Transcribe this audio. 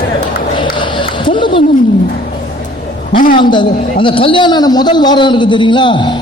ஒன்றும் பண்ண முடியும். ஆனால் அந்த கல்யாணம் முதல் வாரம் இருக்குது தெரியுங்களா?